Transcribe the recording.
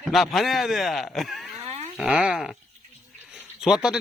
నా పనే అది. చూస్తా.